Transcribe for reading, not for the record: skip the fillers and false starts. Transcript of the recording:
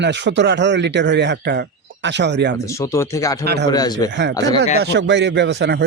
না, 17-18 লিটার হলে একটা আশা করি আমি। 17 থেকে 18 করে আসবে। হ্যাঁ, তারপর দর্শক বাইরে ব্যবস্থা।